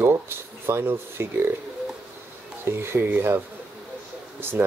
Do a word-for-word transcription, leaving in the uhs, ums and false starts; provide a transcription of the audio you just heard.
Yorp's final figure. So here you have this nice.